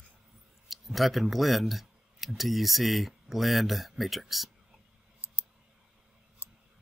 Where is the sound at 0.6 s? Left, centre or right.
Centre.